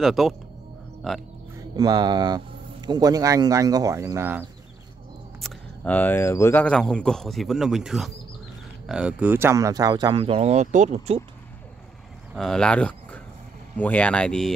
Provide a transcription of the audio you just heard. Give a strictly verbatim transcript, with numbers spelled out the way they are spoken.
Là tốt. Đấy. Nhưng mà cũng có những anh anh có hỏi rằng là uh, với các cái dòng hồng cổ thì vẫn là bình thường, uh, cứ chăm làm sao chăm cho nó tốt một chút uh, là được. Mùa hè này thì.